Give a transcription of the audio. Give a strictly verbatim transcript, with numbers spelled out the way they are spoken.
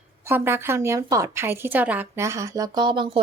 ความรักครั้งนี้มันปลอดภัยที่จะรักนะคะ แล้วก็บางคน